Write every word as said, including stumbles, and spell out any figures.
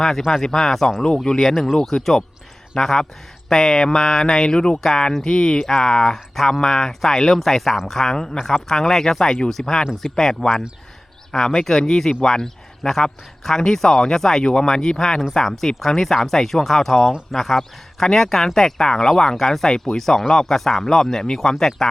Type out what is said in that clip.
ห้า สิบห้า สิบห้า สอง ลูกยูเรีย หนึ่ง ลูกคือจบ นะครับ แต่มาในฤดูกาลที่อ่าทำมาใส่เริ่มใส่ สาม ครั้งนะครับ ครั้งแรกจะใส่อยู่ สิบห้าถึงสิบแปด วัน อ่าไม่เกิน ยี่สิบ วันนะครับ ครั้งที่ สอง จะใส่อยู่ประมาณ ยี่สิบห้าถึงสามสิบ ครั้งที่ สาม ใส่ช่วงข้าวท้องนะครับ คราวนี้การแตกต่างระหว่างการใส่ปุ๋ย สอง รอบกับ สาม รอบเนี่ยมีความแตกต่าง